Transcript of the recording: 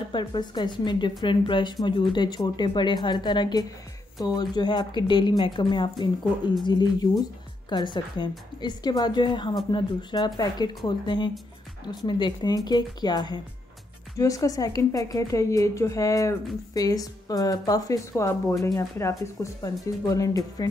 हर purpose का इसमें different brush मौजूद है, छोटे बड़े हर तरह के। तो जो है आपके डेली मेकअप में आप इनको इजीली यूज़ कर सकते हैं। इसके बाद जो है हम अपना दूसरा पैकेट खोलते हैं, उसमें देखते हैं कि क्या है। जो इसका सेकंड पैकेट है ये जो है फेस पफ इसको आप बोलें या फिर आप इसको स्पंजेस बोलें, डिफरेंट।